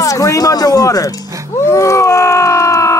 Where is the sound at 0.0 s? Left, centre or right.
Left.